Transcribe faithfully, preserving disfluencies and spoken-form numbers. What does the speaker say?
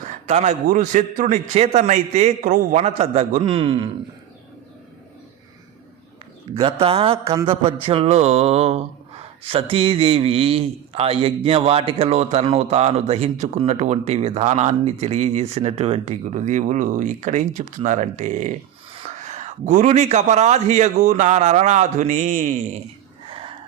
తన గురు శత్రుని చేతనైతే క్రొవ్వణచదగున్. గత కంద పద్యంలో సతీదేవి ఆ యజ్ఞవాటికలో తనను తాను దహించుకున్నటువంటి విధానాన్ని తెలియజేసినటువంటి గురుదేవులు ఇక్కడ ఏం చెప్తున్నారంటే, గురుని కపరాధియగు నా నరనాథుని.